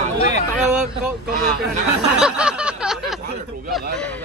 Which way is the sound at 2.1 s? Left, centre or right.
Centre.